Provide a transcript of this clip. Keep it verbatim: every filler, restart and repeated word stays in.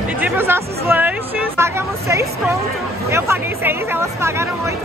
Pedimos nossos lanches, pagamos seis contos. Eu paguei seis, elas pagaram oito.